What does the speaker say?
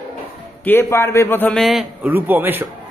কে পারবে প্রথমে? রূপম, এসো।